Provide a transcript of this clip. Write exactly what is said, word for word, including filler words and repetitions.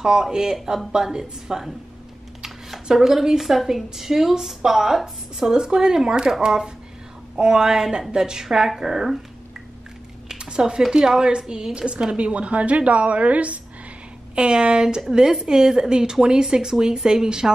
Call it Abundance Fund. So we're gonna be stuffing two spots. So let's go ahead and mark it off on the tracker. So fifty dollars each is gonna be one hundred dollars. And this is the twenty-six week savings challenge.